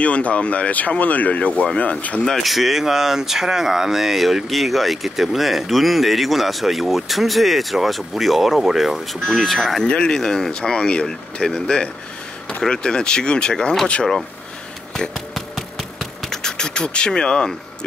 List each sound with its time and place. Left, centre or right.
0.0 s speech: left
2.4 s speech: centre
9.8 s speech: centre
15.3 s engine: centre